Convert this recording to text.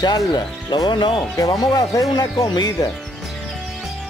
Charla, luego no, que vamos a hacer una comida.